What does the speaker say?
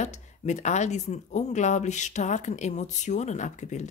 Mit all diesen unglaublich starken Emotionen abgebildet.